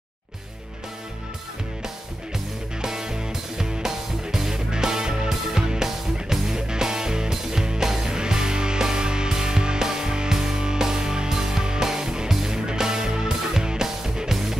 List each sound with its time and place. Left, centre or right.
2.8 s music: right